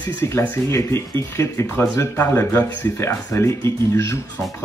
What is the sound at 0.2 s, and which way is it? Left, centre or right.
Speech, left.